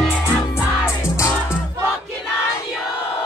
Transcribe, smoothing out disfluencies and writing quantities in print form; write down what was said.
I'm sorry for fucking on you.